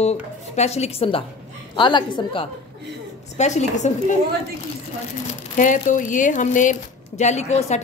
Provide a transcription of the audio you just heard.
Specially किस्म का, आला किस्म का, स्पेशली किस्म का है। तो ये हमने जेली को सेट।